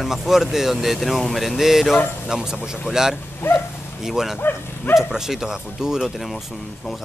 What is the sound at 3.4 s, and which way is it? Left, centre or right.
Speech, left.